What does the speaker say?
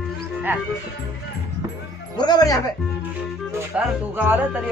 मुर्गा बन यहाँ पे। तो सर तू का वाले तेरी।